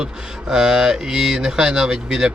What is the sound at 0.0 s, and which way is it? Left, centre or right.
Speech, centre.